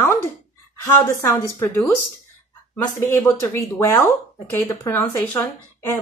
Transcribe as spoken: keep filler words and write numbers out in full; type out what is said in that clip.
How the sound is produced, must be able to read well, okay, the pronunciation.